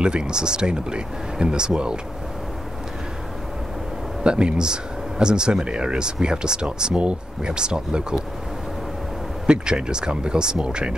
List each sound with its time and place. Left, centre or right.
0.0 s speech: right
4.2 s speech: right
9.5 s speech: right